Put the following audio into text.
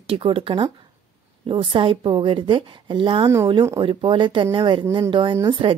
കൊടുക്കണം, ലൂസായി പോകരുത്. എല്ലാ നൂലും ഒരുപോലെ തന്നെ വരുന്നുണ്ടോ എന്നും ശ്രദ്ധിക്കണം.